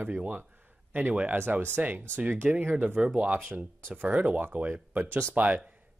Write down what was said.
You want. Anyway, as I was saying, so you're giving her the verbal option for her to walk away, but just by